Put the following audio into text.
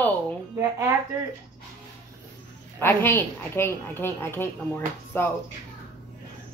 The after. I can't no more. So.